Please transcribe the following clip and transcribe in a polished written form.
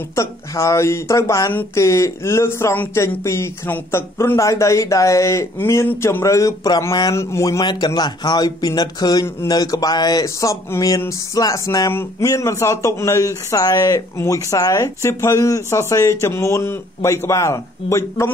ទឹកហើយត្រូវបានគេលើកស្រង់ចេញពីក្នុងទឹករណ្ដៅដីដែលមានជម្រៅប្រមាណ1ម៉ែត្រកន្លះហើយពិនិត្យឃើញនៅក្បែរសពមានស្លាកស្នាមមានបន្សល់ទុកនៅខ្សែមួយខ្សែសៀវភៅសរសេរចំនួន3ក្បាលប៊ិចដុំ។